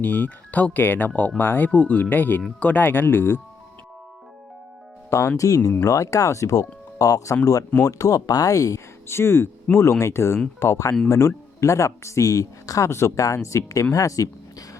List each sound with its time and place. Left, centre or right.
0.0 s speech: left
5.4 s speech: left
9.0 s speech: left
9.7 s speech: centre
10.0 s speech: left
12.9 s speech: left
13.9 s speech: left